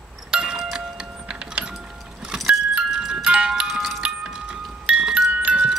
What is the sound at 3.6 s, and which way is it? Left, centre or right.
Music, centre.